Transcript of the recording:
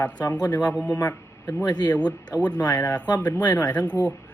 สองคนนี่ว่าผมบ่มัก เป็นมวยที่อาวุธน้อย แล้วก็ความเป็นมวยน้อยทั้งคู่